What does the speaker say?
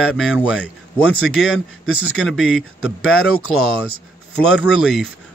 Batman way. Once again, this is going to be the Bat-O-Claws Flood Relief.